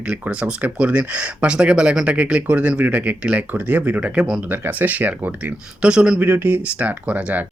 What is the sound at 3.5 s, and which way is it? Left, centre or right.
Speech, right.